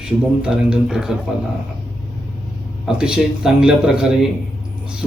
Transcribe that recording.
शुभम तारांगण प्रकल्पाला अतिशय चांगल्या प्रकारे.